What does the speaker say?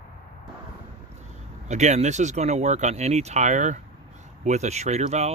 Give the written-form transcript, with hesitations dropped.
Again, this is going to work on any tire with a Schrader valve.